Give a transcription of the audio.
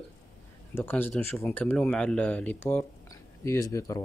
دوكا نزيدو نشوفو نكملو مع les ports USB 3.